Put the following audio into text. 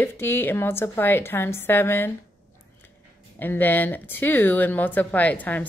50 and multiply it times 7, and then 2 and multiply it times